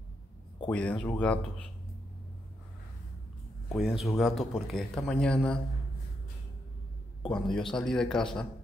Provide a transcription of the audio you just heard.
Cuiden sus gatos. Cuiden sus gatos porque esta mañana, cuando yo salí de casa,